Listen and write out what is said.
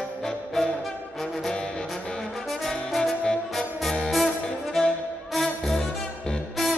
(no speech)